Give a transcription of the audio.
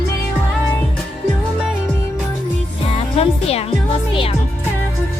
เพิ่มเสียงลดเสียง